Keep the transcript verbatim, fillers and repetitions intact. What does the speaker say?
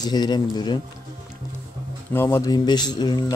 Edilen bir ürün. Normalde bin beş yüz ürünün.